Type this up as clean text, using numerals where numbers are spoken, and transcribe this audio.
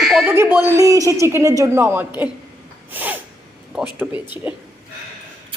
কত কি বললি সেই চিকেনের জন্য আমাকে, কষ্ট পেয়েছি রে।